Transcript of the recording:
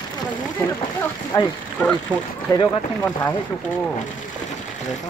나 요리를 못해가지고. 아니, 거의 재료 같은 건 다 해주고 그래서.